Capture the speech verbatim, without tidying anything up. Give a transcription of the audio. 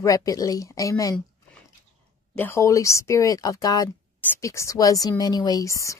rapidly. Amen. The Holy Spirit of God speaks to us in many ways.